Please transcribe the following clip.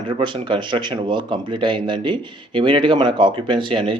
100% construction work complete అయిందండి. ఇమీడియట్గా మనకు ఆక్యుపెన్సీ అనేది.